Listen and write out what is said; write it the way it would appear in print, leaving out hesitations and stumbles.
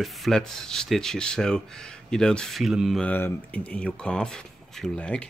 With flat stitches, so you don't feel them in your calf of your leg.